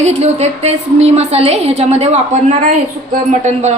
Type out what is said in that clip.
घेतले होते तेच मी मसाले ह्याच्यामध्ये वापरणार आहे सुकं मटण बनवण्यासाठी.